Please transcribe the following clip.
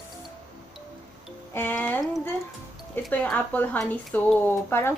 And ito yung apple honey soap. Parang